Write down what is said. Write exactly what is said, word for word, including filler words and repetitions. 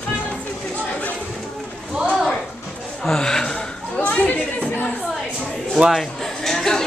Why?